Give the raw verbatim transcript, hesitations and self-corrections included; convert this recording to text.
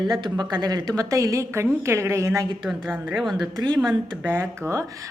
ತುಂಬ ಕಲೆಗಳಿತ್ತು. ಮತ್ತು ಇಲ್ಲಿ ಕಣ್ಣು ಕೆಳಗಡೆ ಏನಾಗಿತ್ತು ಅಂತ ಅಂದರೆ, ಒಂದು three month back.